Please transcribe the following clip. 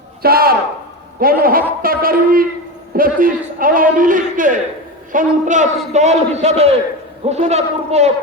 4, গণহত্যাকারী fascist Awami লীগকে সন্ত্রাসী দল হিসেবে ঘোষণাপূর্বক।